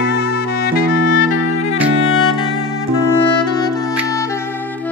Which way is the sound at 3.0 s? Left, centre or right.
Centre.